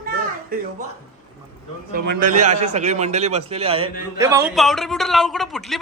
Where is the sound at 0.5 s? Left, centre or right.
Right.